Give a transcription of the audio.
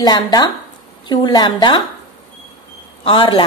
Lambda, Q lambda, R.